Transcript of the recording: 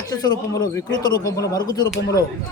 రాక్షస రూపంలో, వికృత రూపంలో, మరుగుజ్జు రూపంలో.